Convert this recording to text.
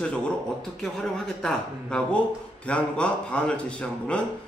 구체적으로 어떻게 활용하겠다라고 대안과 방안을 제시한 분은.